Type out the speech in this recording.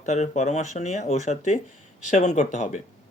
ডাক্তারের পরামর্শ নিয়ে ঔষধটি সেবন করতে হবে।